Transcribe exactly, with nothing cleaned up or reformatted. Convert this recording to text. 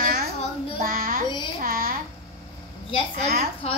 Ba, Ka, Yes,